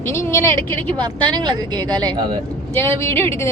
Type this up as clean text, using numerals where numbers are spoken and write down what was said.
ഇനി ഇങ്ങനെ ഇടയ്ക്കിടയ്ക്ക് വർത്താനങ്ങളൊക്കെ കേൾക്കാം അല്ലേ? അതെ. ഞങ്ങൾ വീഡിയോ എടുക്കുന്ന.